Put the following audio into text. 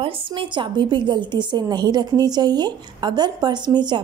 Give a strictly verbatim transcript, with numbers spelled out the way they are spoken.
Purse में चाबी भी गलती से नहीं रखनी चाहिए। अगर पर्स में चाबी।